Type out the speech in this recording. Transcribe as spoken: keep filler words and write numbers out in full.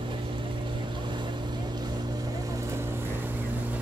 (no speech)